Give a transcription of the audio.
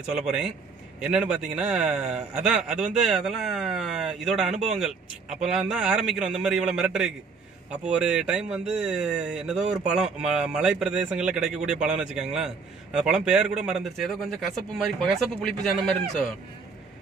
சொல்ல போகிறேன். என்னன்னு பார்த்தீங்கன்னா, அதான் அது வந்து அதெல்லாம் இதோட அனுபவங்கள். அப்போல்லாம் தான் ஆரம்பிக்கிறோம் அந்த மாதிரி இவ்வளோ மிரட்டுறதுக்கு. அப்போ ஒரு டைம் வந்து என்னதோ ஒரு பழம், மலை பிரதேசங்களில் கிடைக்கக்கூடிய பழம்னு வச்சுக்கோங்களேன். அந்த பழம் பேர் கூட மறந்துருச்சு. ஏதோ கொஞ்சம் கசப்பு மாதிரி, கசப்பு புளிப்பு சேர்ந்த மாதிரி இருந்துச்சோ.